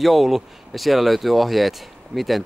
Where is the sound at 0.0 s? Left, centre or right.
Centre.